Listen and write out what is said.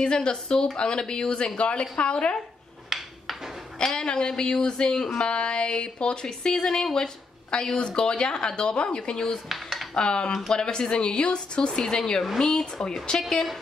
Season the soup, I'm going to be using garlic powder, and I'm going to be using my poultry seasoning, which I use Goya Adobo. You can use whatever season you use to season your meat or your chicken.